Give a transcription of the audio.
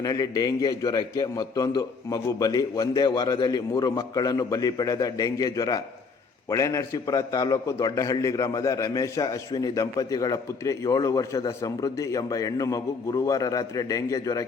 Dengue ಜ್ವರಕ್ಕೆ ಮತ್ತೊಂದು ಮಗು ಬಲಿ. ಒಂದೇ ವಾರದಲ್ಲಿ ಮೂರು ಮಕ್ಕಳನ್ನು ಬಲಿ ಪಡೆದ ಡೆಂಗೆ ಜ್ವರ. ಹೊಳೆನರಸೀಪುರ ತಾಲೂಕು ದೊಡ್ಡಹಳ್ಳಿ ಗ್ರಾಮದ ರಮೇಶ ಅಶ್ವಿನಿ ದಂಪತಿಗಳ ಪುತ್ರಿ 7 ವರ್ಷದ ಸಮೃದ್ಧಿ ಎಂಬ ಹೆಣ್ಣು ಮಗು ಗುರುವಾರ ರಾತ್ರಿ ಡೆಂಗೆ ಜ್ವರಕ್ಕೆ.